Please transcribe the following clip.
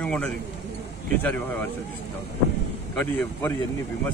ఉండదు కేసీఆర్ వివాహం చూసిన తర్వాత. కాబట్టి ఎవ్వరు ఎన్ని విమర్శ.